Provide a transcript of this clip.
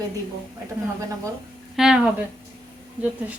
দিব, এটা তো হবে না বল? হ্যাঁ হবে, যথেষ্ট।